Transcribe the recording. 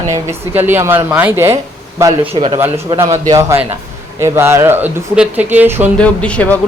মানে বেসিক্যালি আমার মাই দেয় বাল্য সেবাটা আমার দেওয়া হয় না। এবার দুপুরের থেকে সন্ধে অবধি সেবাগুলো।